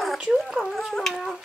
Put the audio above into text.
Two guns.